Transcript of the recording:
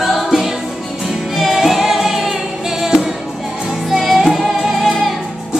Romantic evening, dazzling.